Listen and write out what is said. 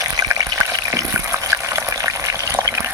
(no speech)